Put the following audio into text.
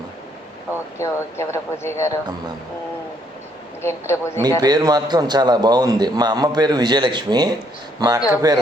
Okay okay Prabhuji గారు. అమ్మ. ఇంకేంటి ప్రభుజీ గారు? మీ పేరు మాత్రం చాలా బాగుంది. మా అమ్మ పేరు విజయలక్ష్మి, మా అక్క పేరు.